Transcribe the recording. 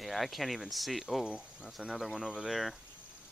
Yeah, I can't even see. Oh, that's another one over there.